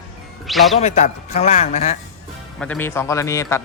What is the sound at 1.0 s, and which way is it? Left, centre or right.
Speech, left.